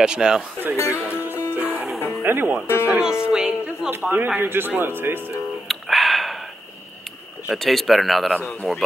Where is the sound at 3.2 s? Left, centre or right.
Centre.